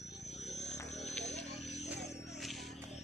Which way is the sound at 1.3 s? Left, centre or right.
Left.